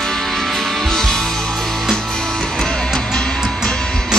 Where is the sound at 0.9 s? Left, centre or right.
Centre.